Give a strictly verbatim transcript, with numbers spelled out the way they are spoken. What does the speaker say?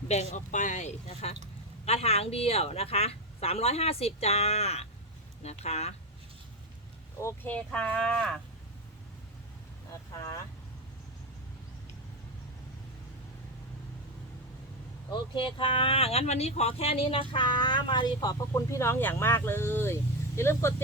แบ่งออกไปนะคะ กระถางเดียวนะคะสามร้อยห้าสิบจ้า นะคะ โอเคค่ะ นะคะ โอเคค่ะ งั้นวันนี้ขอแค่นี้นะคะ มารีขอบพระคุณพี่น้องอย่างมากเลย อย่าลืมกด